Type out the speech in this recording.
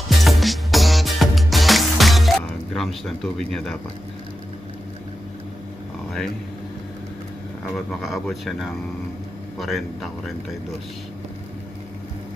Grams ng tubig niya dapat. Okay. Dapat makaabot siya ng 40-42.